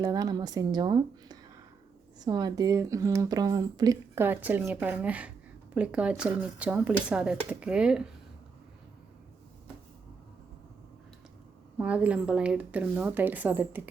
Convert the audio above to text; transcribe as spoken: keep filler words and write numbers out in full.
தான் நம்ம செஞ்சோம். ஸோ அது அப்புறம் புளிக்காய்ச்சல் இங்கே பாருங்கள், புளிக்காய்ச்சல் மிச்சம் புளி சாதத்துக்கு. மாதுளம்பழம் எடுத்திருந்தோம் தயிர் சாதத்துக்கு.